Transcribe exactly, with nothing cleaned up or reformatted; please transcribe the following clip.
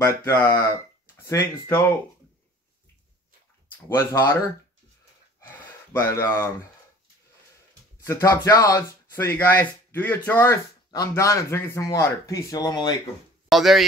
But uh, Satan's Toe was hotter. But um, it's a tough challenge. So you guys, do your chores. I'm done. I'm drinking some water. Peace. Shalom Aleichem. Well, there you